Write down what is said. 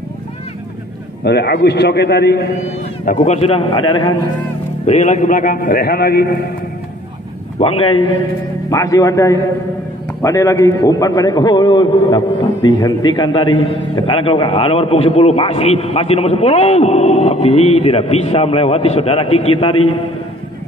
Oleh Agus Coke tadi. Lakukan sudah, ada Rehan. Beri lagi ke belakang, Rehan lagi. Wanggai, masih Wandai. Wandai lagi, umpan pada oh, dapat dihentikan tadi. Sekarang kalau nomor punggung 10 masih nomor 10, tapi tidak bisa melewati saudara Kiki tadi.